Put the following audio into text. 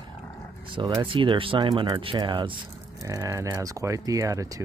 So that's either Simon or Chaz, and has quite the attitude.